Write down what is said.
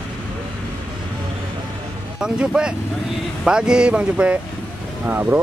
Bang Jupe. Pagi Bang Jupe. Nah, bro.